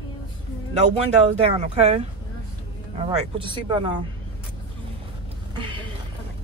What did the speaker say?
No windows down, okay? All right, put your seatbelt on.